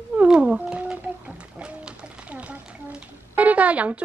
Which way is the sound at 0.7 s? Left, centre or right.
Centre.